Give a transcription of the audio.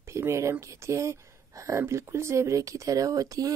फिर मैडम कहती है हाँ बिल्कुल ज़ेबरे की तरह होती है।